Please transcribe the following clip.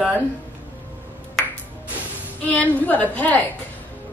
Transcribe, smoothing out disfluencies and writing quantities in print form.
Done. And we got to pack.